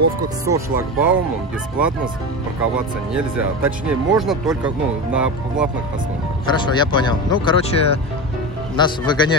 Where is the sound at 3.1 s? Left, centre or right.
Centre.